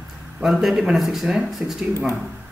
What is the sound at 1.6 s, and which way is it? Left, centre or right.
Speech, right.